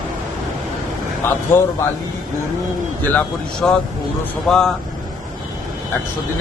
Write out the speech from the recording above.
পাথর, বালি, গরু, জেলা পরিষদ, পৌরসভা, 100 দিনের।